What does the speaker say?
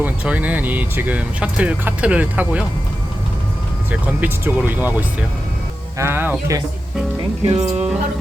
여러분, 저희는 이 지금 셔틀 카트를 타고요. 이제 건비치 쪽으로 이동하고 있어요. 아, 오케이. Thank you.